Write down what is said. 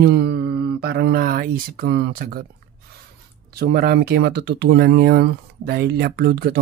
Yung parang naisip kong sagot. So marami kayong matututunan ngayon dahil i-upload ko.